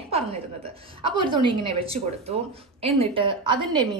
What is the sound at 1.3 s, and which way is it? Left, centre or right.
Speech, centre.